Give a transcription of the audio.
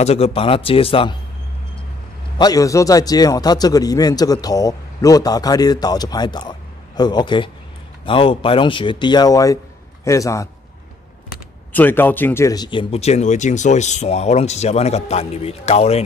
这个把它接上。啊，有时候再接哦，它这个里面这个头如果打开，你的倒就歹倒。好，OK。然后白龙雪 DIY 那个啥，最高境界就是眼不见为净，所以线我拢直接按呢共弹入去，交咧。